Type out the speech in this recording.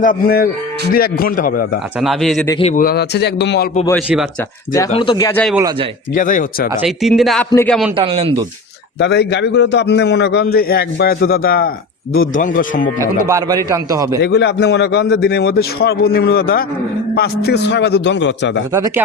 আপনার 2-1 ঘন্টা হবে দাদা। আচ্ছা, নাভি এই যে দেখেই বোঝা যাচ্ছে যে একদম অল্প বয়সী বাচ্চা, এখনো তো গেজাই বলা যায়। গেজাই হচ্ছে দাদা। আচ্ছা, এই 3 দিনে আপনি কেমন টানলেন দুধ? দাদা এই গাভীগুলো তো আপনি মনে করেন যে একবারে তো দাদা দুধ দহন করা সম্ভব না। এখন তো বারবারই টানতে হবে। এগুলো আপনি মনে করেন যে দিনের মধ্যে সর্বনিম্ন দাদা 5 থেকে 6 বার দুধ দহন করা হচ্ছে দাদা। আচ্ছা, তাতে।